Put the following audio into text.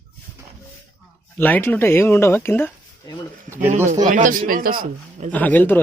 లైట్లు ఉంటాయి, ఏమి ఉండవా కింద? వెళ్తొస్తుంది. ఆహా, వెలుతురు.